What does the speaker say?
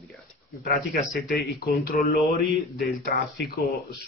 Adriatico. In pratica siete i controllori del traffico.